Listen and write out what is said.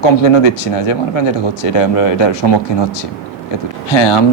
কমপ্লেনও দিচ্ছি না যে মনে করেন যেটা হচ্ছে, এটা আমরা এটার সম্মুখীন হচ্ছি। হ্যাঁ।